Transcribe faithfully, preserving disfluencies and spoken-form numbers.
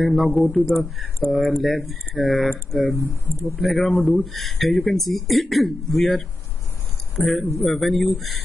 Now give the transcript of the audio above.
Now go to the uh, lab uh, uh, block diagram module. Here you can see we are uh, when you.